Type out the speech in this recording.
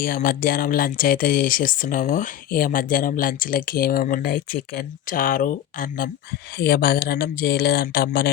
ఇక మధ్యాహ్నం లంచ్ అయితే చేసేస్తున్నాము. ఇక మధ్యాహ్నం లంచ్లకి ఏమేమి ఉన్నాయి? చికెన్ చారు, అన్నం. ఇక బగారన్నం చేయలేదంట అమ్మ.